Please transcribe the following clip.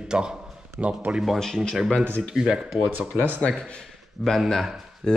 Itt a nappaliban sincsenek bent, ez itt üvegpolcok lesznek, benne.